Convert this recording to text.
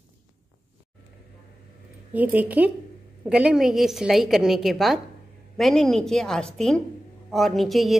ये देखिए, गले में ये सिलाई करने के बाद मैंने नीचे आस्तीन और नीचे ये।